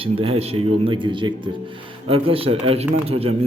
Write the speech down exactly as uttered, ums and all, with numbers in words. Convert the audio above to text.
İçinde her şey yoluna girecektir. Arkadaşlar, Ercüment Hocam.